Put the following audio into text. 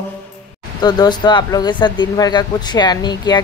तो दोस्तों आप लोगों के साथ दिन भर का कुछ शेयर नहीं किया।